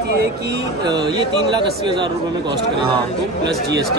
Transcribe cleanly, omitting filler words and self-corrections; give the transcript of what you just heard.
ये कि ये 3,80,000 रुपये में कॉस्ट करेगा आपको, प्लस GST।